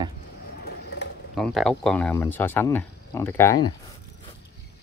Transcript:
Ngón tay út con nào mình so sánh nè, ngón tay cái nè.